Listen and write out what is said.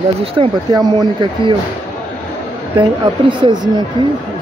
Das estampas, tem a Mônica aqui, ó. Tem a princesinha aqui.